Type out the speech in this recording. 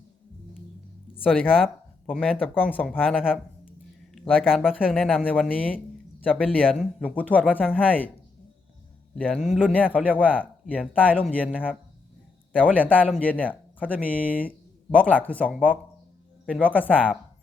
สวัสดีครับ ผมแมนจับกล้องส่องพระนะครับ รายการพระเครื่องแนะนำในวันนี้จะเป็นเหรียญหลวงปู่ทวดวัดช้างให้ เหรียญรุ่นเนี้ยเขาเรียกว่าเหรียญใต้ร่มเย็นนะครับ แต่ว่าเหรียญใต้ร่มเย็นเนี่ยเขาจะมีบล็อกหลักคือ 2บล็อก เป็นบล็อกกระสาบ